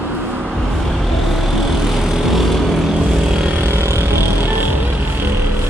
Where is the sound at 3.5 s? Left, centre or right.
Right.